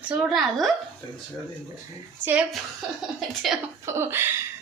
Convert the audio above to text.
చూడరాదు. తెలుసు కదా దీనికోసం. చెప్పు చెప్పు.